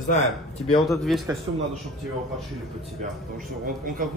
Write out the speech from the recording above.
Не знаю, тебе вот этот весь костюм надо, чтобы тебе его пошили под тебя. Потому что он как